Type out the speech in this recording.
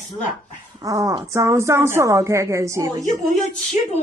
是。哦，脏死了，开开心。哦，一共有七种。